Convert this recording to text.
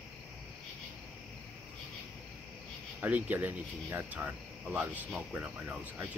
I didn't get anything that time. A lot of smoke went up my nose. I